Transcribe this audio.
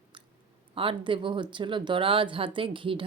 আর দেবো হচ্ছিলো দরাজ হাতে ঘি।